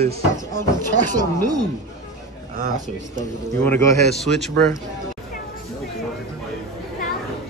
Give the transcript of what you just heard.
I was gonna try something new. I should've stuck with You want to go ahead and switch, bro?